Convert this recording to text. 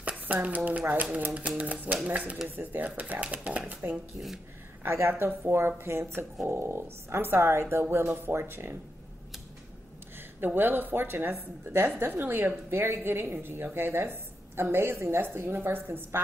Sun, Moon, Rising, and Venus. What messages is there for Capricorns? Thank you. I got the Four of Pentacles. I'm sorry, the Wheel of Fortune. The Wheel of Fortune, that's definitely a very good energy, okay? That's amazing. That's the universe conspiring.